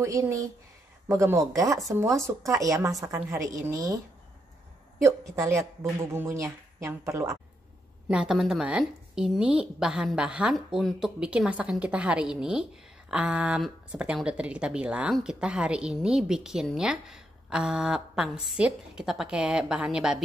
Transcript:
Ini moga-moga semua suka ya masakan hari ini. Yuk kita lihat bumbu-bumbunya yang perlu. Nah teman-teman, ini bahan-bahan untuk bikin masakan kita hari ini. Seperti yang udah tadi kita bilang, kita hari ini bikinnya pangsit. Kita pakai bahannya babi.